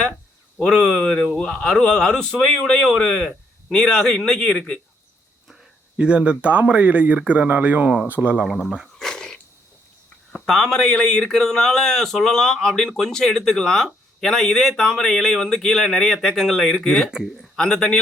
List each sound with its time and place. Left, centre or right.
0.6 s speech: centre
6.0 s speech: centre
9.0 s cat: centre
10.4 s a man's voice: centre